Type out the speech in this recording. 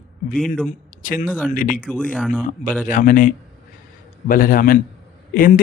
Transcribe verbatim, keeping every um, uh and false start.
വീണ്ടും ചെന്ന് കണ്ടിരിക്കുകയാണ് ബലരാമനെ. ബലരാമൻ എന്തി